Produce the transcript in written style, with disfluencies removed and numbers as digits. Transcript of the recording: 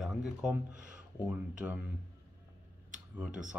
Angekommen und würde